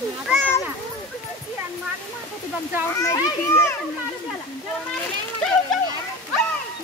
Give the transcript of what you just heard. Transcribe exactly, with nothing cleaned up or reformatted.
जाऊ.